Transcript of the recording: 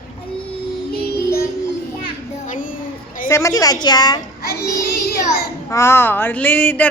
શેમાંથી વાંચ્યા? હા, early leader.